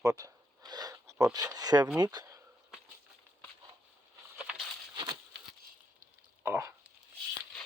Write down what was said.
Pod siewnik. O.